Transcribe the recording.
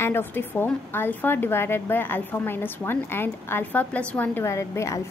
And of the form alpha divided by alpha minus 1 and alpha plus 1 divided by alpha.